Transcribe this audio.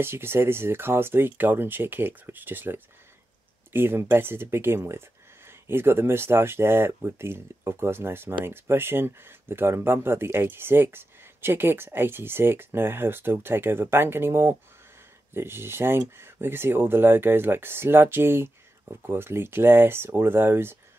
As you can see, this is a Cars 3 Golden Chick Hicks, which just looks even better to begin with. He's got the moustache there with the, of course, nice smiling expression, the golden bumper, the 86, Chick Hicks 86, no Hostile Takeover Bank anymore, which is a shame. We can see all the logos like Sludgy, of course, Leak Less, all of those.